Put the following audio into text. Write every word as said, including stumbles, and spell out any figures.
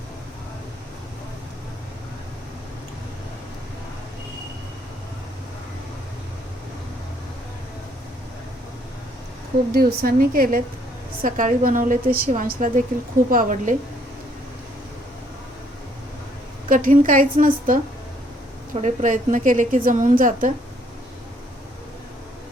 खूप दिवसांनी केलेत. सकाळी बनवले ते शिवांशला देखील खूप आवडले. कठीण काहीच नसतं, थोडे प्रयत्न केले की जमून जातं.